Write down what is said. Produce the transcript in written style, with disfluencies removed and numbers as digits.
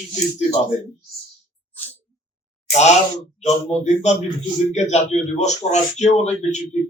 তৃপ্তি পাবেন। তার জন্মদিন বা মৃত্যুদিনকে জাতীয় দিবস করার চেয়েও অনেক বেশি তৃপ্তি।